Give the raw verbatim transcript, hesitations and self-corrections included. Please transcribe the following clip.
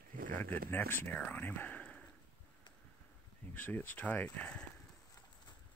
He's got a good neck snare on him. You can see it's tight.